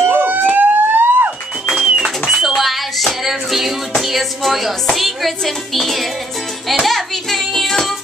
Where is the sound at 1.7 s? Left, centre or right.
Centre.